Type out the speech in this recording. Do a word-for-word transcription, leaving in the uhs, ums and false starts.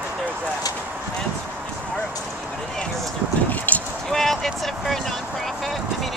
That there's uh, plans for this R F P, but I didn't hear what they're planning to do. Well, it's a, for a nonprofit. I mean,